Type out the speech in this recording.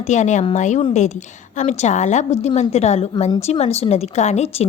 అనే అమ్మాయి ఉండేది. ఆమె చాలా బుద్ధిమంతురాలు, మంచి మనసున్నది. కానీ.